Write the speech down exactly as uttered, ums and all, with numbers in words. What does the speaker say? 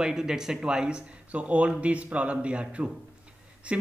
Y two, that's a twice. So all these problem, they are true.